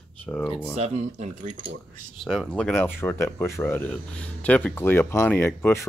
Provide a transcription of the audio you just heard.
So it's 7 3/4. 7. Look at how short that push rod is. Typically, a Pontiac push